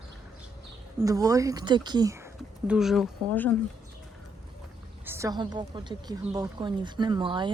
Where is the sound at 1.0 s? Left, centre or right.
Centre.